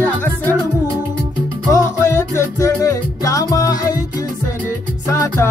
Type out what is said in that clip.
A ƙasar mu, o'o ya tattare dama aikinsa ne sata.